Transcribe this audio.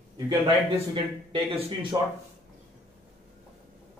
You can write this, you can take a screenshot.